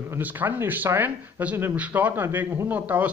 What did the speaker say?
Und es kann nicht sein, dass in einem Staat dann wegen 100.000